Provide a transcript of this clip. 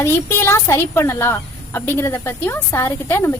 அது எப்படியெல்லாம் சரி பண்ணலாம் அப்படிங்கறத பத்தியும் சாருக்கிட்ட நம்ம.